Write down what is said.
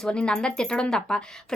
నిన్ను అందరు తిట్టడం తప్ప.